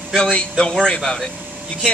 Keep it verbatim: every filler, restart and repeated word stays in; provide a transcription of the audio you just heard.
Billy, don't worry about it. You can't.